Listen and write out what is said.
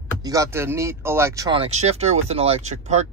You got the neat electronic shifter with an electric park